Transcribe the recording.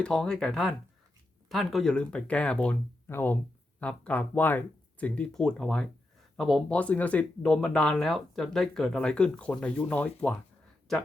ทองให้แก่ท่าน ท่านก็อย่าลืมไปแก้บนนะครับผมนะครับกราบไหว้สิ่งที่พูดเอาไว้นะครับผมเพราะสิ่งศักดิ์สิทธิ์โดนบันดาลแล้วจะได้เกิดอะไรขึ้นคนอายุน้อยกว่า จะ